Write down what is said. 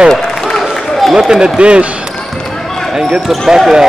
Looking to dish and gets a bucket out.